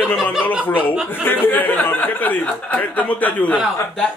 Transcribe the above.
Me mandó los flow. ¿Qué tú quieres, mami? ¿Qué te digo? ¿Cómo te ayudo? No, that,